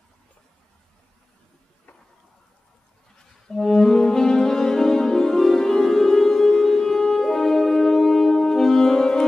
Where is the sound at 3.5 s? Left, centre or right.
Centre.